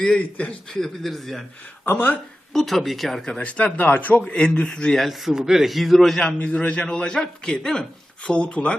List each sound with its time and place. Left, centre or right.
0.2 s speech: left
0.7 s a man's voice: centre
1.8 s speech: left
2.5 s a man's voice: centre
3.3 s speech: left
4.3 s speech: centre
4.9 s a man's voice: centre
6.4 s speech: centre